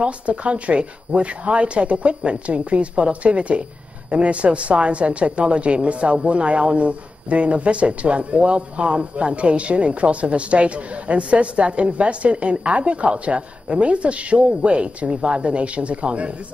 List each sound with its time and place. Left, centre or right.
0.0 s speech: right